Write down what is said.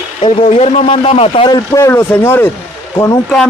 El gobierno manda a matar al pueblo, señores, con un camión.